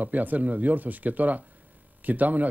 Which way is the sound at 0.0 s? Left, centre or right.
Right.